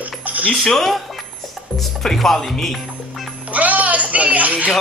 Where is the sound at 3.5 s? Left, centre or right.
Right.